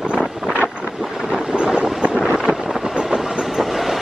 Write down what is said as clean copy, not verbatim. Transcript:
(no speech)